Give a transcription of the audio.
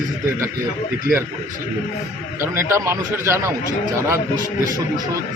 এটাকে ডিক্লেয়ার করেছি, কারণ এটা মানুষের জানা উচিত। যারা 150-200।